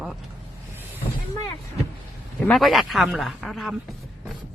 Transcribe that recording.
เอ็มไม่อยากทำ เอ็มม่าก็อยากทำเหรอ เอาทำ